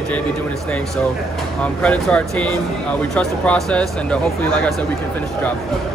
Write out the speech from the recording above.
JB doing his thing. So credit to our team. We trust the process, and hopefully, like I said, we can finish the job.